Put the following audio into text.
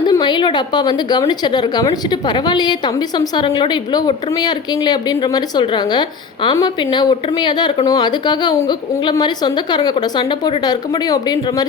வந்து மயிலோட அப்பா வந்து கவனிச்சிடுறாரு. கவனிச்சுட்டு பரவாயில்லையே, தம்பி சம்சாரங்களோட இவ்வளோ ஒற்றுமையாக இருக்கீங்களே அப்படின்ற மாதிரி சொல்கிறாங்க. ஆமாம் பின்ன ஒற்றுமையாக தான் இருக்கணும், அதுக்காக உங்களை மாதிரி சொந்தக்காரங்க கூட சண்டை போட்டுட்டா இருக்க முடியும் அப்படின்ற மாதிரி.